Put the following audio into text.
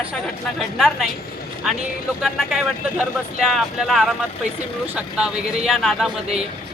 अशा घटना घडणार नाही. आणि लोकांना काय वाटतं, घर बसल्या आपल्याला आरामात पैसे मिळू शकता वगैरे या नादामध्ये.